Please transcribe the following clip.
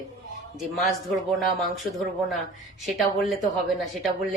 যে মাছ ধরবো না, মাংস ধরবো না, সেটা বললে তো হবে না, সেটা বললে।